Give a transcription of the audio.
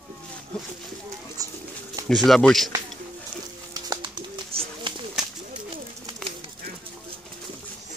Иди сюда, Буч.